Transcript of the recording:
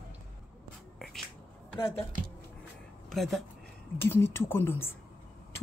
Brother, brother, give me two condoms.